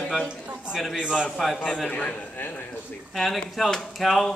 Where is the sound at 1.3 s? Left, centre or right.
Centre.